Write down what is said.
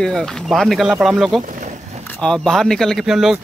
बाहर निकलना पड़ा हम लोग को। और बाहर निकलने के फिर हम लोग।